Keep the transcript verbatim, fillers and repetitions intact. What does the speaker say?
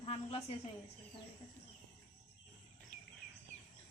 ধানগুলো শেষ হয়ে গেছে, এখানে রেখেছিল।